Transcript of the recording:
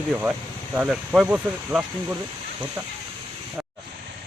যদি হয় তাহলে কয় বছর লাস্টিং করবে ঘরটা?